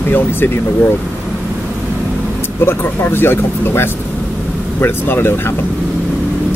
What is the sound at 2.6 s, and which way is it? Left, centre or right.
Speech, left.